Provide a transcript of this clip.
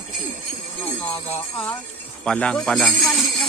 Palang, palang.